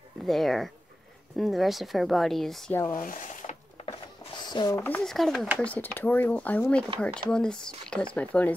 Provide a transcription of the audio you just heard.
there. And the rest of her body is yellow. So this is kind of a first tutorial. I will make a part 2 on this because my phone is